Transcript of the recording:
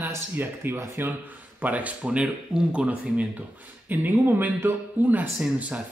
Y activación para exponer un conocimiento. En ningún momento una sensación.